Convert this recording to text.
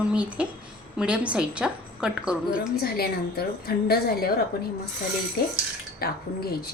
मी इथे मीडियम साईजच्या कट करून गरम झाल्यानंतर, थंड झाल्यावर आपण हे मसाले इथे टाकून घ्यायचे.